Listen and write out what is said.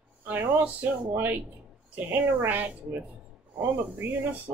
I also like to interact with all the beautiful